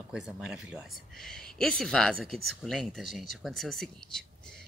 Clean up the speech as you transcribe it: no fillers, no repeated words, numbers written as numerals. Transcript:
Coisa maravilhosa. Esse vaso aqui de suculenta, gente, aconteceu o seguinte.